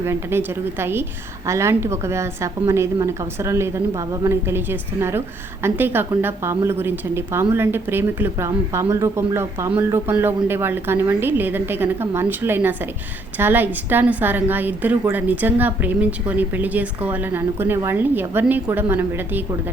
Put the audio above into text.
వెంటనే జరుగుతాయి. అలాంటి ఒక శాపం అనేది మనకు అవసరం లేదని బాబా మనకు తెలియజేస్తున్నారు. అంతేకాకుండా పాముల గురించి అండి. పాములు అంటే ప్రేమికులు పాముల రూపంలో ఉండేవాళ్ళు కానివ్వండి, లేదంటే కనుక మనుషులైనా సరే చాలా ఇష్టానుసారంగా ఇద్దరు కూడా నిజంగా ప్రేమించుకొని పెళ్లి చేసుకోవాలని అనుకునే వాళ్ళని ఎవరిని కూడా మనం విడదీయకూడదు.